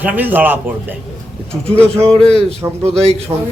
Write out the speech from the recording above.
আসামি ধরা পড়বে। চুঁচুড়া শহরে সাম্প্রদায়িক।